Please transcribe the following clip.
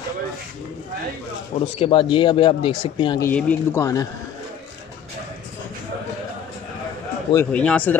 और उसके बाद ये अभी आप देख सकते हैं आगे ये भी एक दुकान है। ओए होए, यहाँ से।